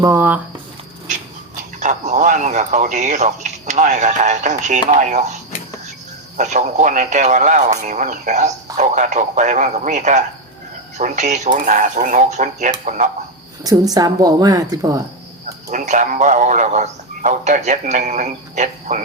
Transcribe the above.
บ่ ครับ เมื่อวานมันก็เข้าดีดอก น้อยก็ได้ทั้งสี่น้อยอยู่ ก็สมควรในแต่ว่าลาวนี่มันก็เขาขาดตกไปมันก็มีแต่ 04 05 06 07 พุ้นเนาะ 03 บ่มาติพ่อ 03 บ่เอาแล้วก็เอาแต่ 71 17 พุ้น